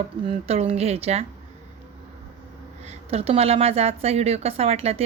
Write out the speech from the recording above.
तळून घ्यायच्या. तर तुम्हाला माझा आजचा व्हिडिओ कसा वाटला ते.